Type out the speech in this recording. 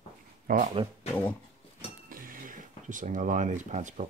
Oh, that'll do. Little one. Just so I can align these pads properly.